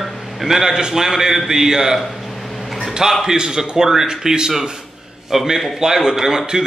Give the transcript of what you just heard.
And then I just laminated the top piece is a 1/4 inch piece of maple plywood that I went to.